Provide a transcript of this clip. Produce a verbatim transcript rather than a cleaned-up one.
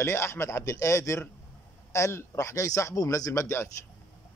ليه أحمد عبد القادر قال راح جاي سحبه ومنزل مجدي أفشة؟